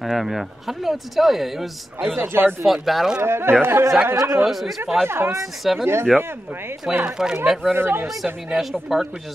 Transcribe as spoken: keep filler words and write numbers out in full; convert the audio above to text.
I am, yeah. I don't know what to tell you. It was it was a hard-fought battle. Yeah. Zach was close. It was five points to seven. Yep. Playing fucking Netrunner in Yosemite National Park, which is.